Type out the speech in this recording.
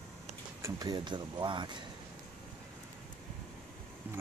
Compared to the black.